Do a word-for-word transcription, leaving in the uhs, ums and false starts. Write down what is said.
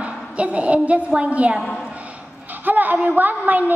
Just in just one year. Hello everyone, my name.